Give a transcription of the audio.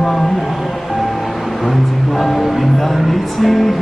為直覺，但你知。